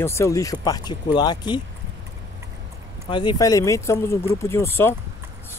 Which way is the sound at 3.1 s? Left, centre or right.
Centre.